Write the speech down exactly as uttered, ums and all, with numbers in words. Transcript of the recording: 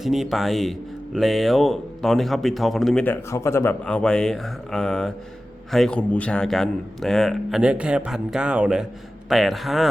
ที่นี่ไป แล้วตอนที่เขาปิดทองฝังลูกนิมิตเนี่ยเขาก็จะแบบเอาไป ให้คนบูชากันนะฮะอันนี้แค่พันเก้านะแต่ถ้า